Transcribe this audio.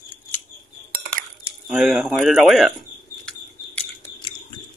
Không phải đói à.